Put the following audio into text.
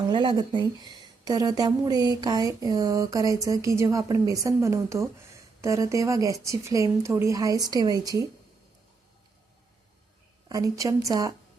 चांगला लागत नाही. तर त्यामुळे काय करायचं की जेव्हा आपण बेसन बनवतो तर तेव्हा गॅसची फ्लेम थोडी हायच ठेवायची आणि चमचा.